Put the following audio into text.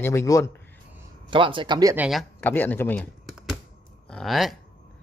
Nhà mình luôn. Các bạn sẽ cắm điện này nhá, cắm điện này cho mình. Đấy.